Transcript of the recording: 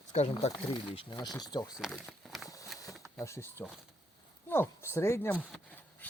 Скажімо так, три лишні, на шістьох сидить. На шістьох. Ну, в середньому.